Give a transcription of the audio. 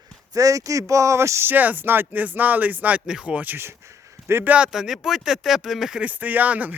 Це який Бога вообще знать не знали і знать не хочуть. Ребята, не будьте теплими християнами.